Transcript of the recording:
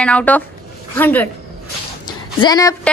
Out of 100. Zainab.